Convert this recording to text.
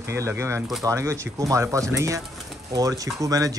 ये लगे हुए हैं, इनको उतारेंगे। छिक्कू हमारे पास नहीं है और छिक्कू मैंने।